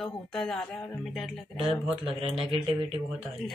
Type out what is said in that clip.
होता जा रहा है और हमें डर लग रहा है। डर बहुत लग रहा है, नेगेटिविटी बहुत आ रही है।